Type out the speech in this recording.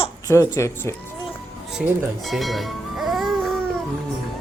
சரி சரி சரி சரி தாய், சரி தாய். ம்.